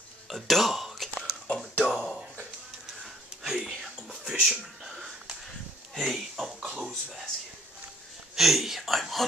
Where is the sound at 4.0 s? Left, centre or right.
Right.